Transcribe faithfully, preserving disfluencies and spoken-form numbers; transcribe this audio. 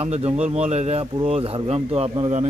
আমাদের জঙ্গলমহল এরিয়া পুরো ঝাড়গ্রাম তো আপনারা জানেন।